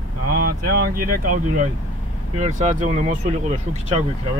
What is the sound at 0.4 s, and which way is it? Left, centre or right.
Speech, right.